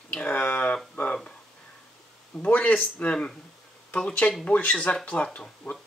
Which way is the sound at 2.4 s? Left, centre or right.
Left.